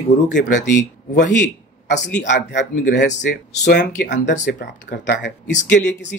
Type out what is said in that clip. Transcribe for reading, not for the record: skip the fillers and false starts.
गुरु के प्रति, वही असली आध्यात्मिक रहस्य स्वयं के अंदर से प्राप्त करता है। इसके लिए किसी